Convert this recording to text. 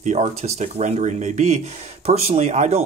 the artistic rendering may be. Personally, I don't